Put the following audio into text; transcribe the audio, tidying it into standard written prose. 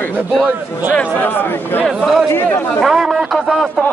Ne bojim se. Jel ima iko zastavu?